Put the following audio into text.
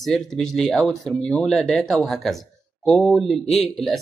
Insert، page layout، formula، data، وهكذا. كل الايه؟